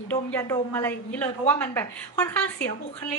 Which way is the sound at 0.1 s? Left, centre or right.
Centre.